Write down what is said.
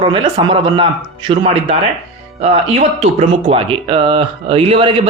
ಮೇಲೆ ಸಮರವನ್ನ ಶುರು ಮಾಡಿದ್ದಾರೆ. ಇವತ್ತು ಪ್ರಮುಖವಾಗಿ ಇಲ್ಲಿವರೆಗೆ.